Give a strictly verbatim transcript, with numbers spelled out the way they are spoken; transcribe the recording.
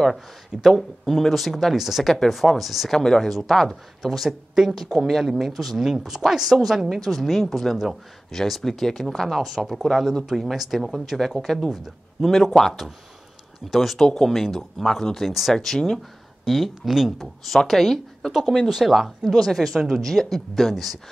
Então, o número cinco da lista. Você quer performance? Você quer o melhor resultado? Então você tem que comer alimentos limpos. Quais são os alimentos limpos, Leandrão? Já expliquei aqui no canal, só procurar Leandro Twin mais tema quando tiver qualquer dúvida. Número quatro. Então eu estou comendo macronutrientes certinho e limpo. Só que aí eu estou comendo, sei lá, em duas refeições do dia e dane-se.